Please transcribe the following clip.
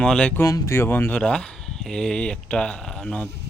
আলাইকুম প্রিয় বন্ধুরা, এই একটা।